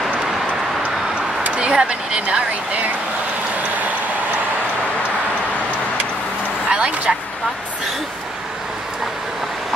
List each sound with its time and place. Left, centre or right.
1.6 s a woman's voice: right
6.7 s speech: right